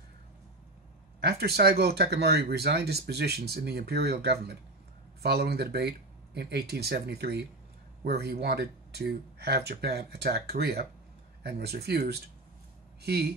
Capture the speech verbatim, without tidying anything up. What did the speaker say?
After Saigo Takamori resigned his positions in the imperial government following the debate in eighteen seventy-three, where he wanted to have Japan attack Korea and was refused, he